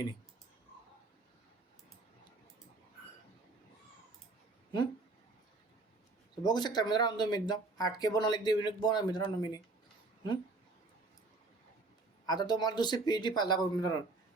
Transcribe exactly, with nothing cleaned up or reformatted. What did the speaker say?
हम्म? तर बघू शकता मित्रांनो तुम्ही, एकदम हटके बनवलं, एकदम युनिक बनवलं मित्रांनो मी. हम्म? आता तुम्हाला दुसरी P H D file दाखवतो मित्रांनो.